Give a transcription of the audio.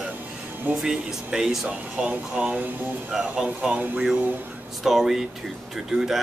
Movie is based on Hong Kong real story to do that.